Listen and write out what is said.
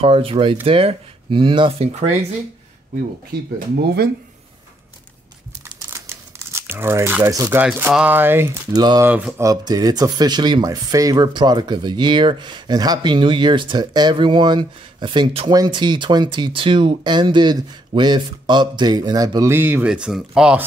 Cards right there. Nothing crazy. We will keep it moving. All right, guys. So, guys, I love Update. It's officially my favorite product of the year. And happy New Year's to everyone. I think 2022 ended with Update, and I believe it's an awesome